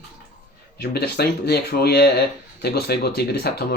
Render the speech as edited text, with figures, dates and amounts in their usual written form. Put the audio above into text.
Żeby też czasami jak przywołuję tego swojego tygrysa, to